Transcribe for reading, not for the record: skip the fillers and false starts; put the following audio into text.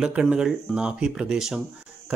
മുലക്കണ്ണുകൾ, നാഭി പ്രദേശം,